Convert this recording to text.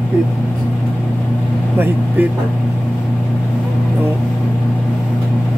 Mahigpit. No?